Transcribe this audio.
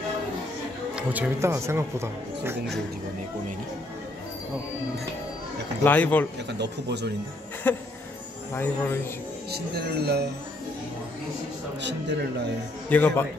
어, 재밌다 생각보다. 백설공주 옷 입었네, 꼬맹이. 약간 라이벌. 약간 너프 버전인데. 라이벌 의식. 신데렐라의 얘가 막.